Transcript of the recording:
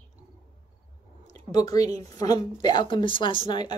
Book reading from The Alchemist last night. I